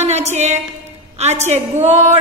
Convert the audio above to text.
છે. આ છે ગોળ.